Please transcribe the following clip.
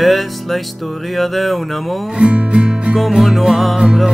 Es la historia de un amor como no habrá.